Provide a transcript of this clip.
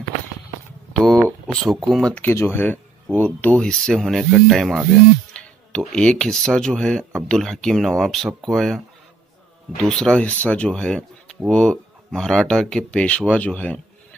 तो उस हुकूमत के जो है वो दो हिस्से होने का टाइम आ गया। तो एक हिस्सा जो है अब्दुल हकीम नवाब साहब को आया, दूसरा हिस्सा जो है वो मराठा के पेशवा जो है।